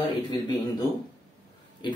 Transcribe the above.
It will be